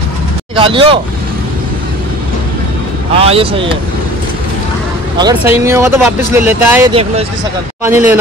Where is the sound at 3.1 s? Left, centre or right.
Centre.